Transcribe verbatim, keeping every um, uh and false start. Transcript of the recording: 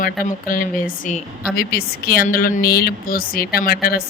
టమాటా ముక్కల్ని వేసి, అవి పిసికి అందులో నీళ్లు పోసి టమాటా రసం.